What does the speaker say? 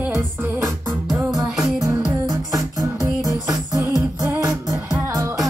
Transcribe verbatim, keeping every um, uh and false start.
I know my hidden looks can be deceiving, but how